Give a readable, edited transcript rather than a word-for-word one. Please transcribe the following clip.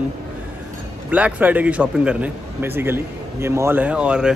Black Friday की shopping करने। Basically ये मॉल है और।